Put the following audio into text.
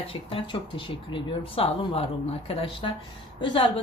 Gerçekten çok teşekkür ediyorum. Sağ olun, var olun arkadaşlar. Özel.